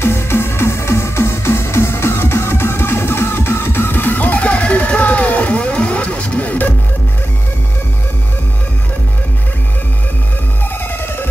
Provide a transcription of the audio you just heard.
Encore plus fort.